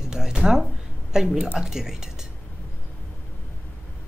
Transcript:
Right now I will activate it.